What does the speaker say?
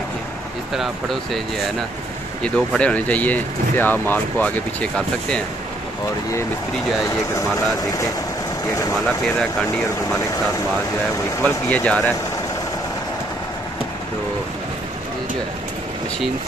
इस तरह फड़ों से जो है ना, ये दो फड़े होने चाहिए, इससे आप माल को आगे पीछे कर सकते हैं। और ये मिस्त्री जो है ये गरमाला देखें, ये गरमाला फेर रहा है कांडी, और गरमाले के साथ माल जो है वो इक्वल किया जा रहा है। तो ये जो है मशीन।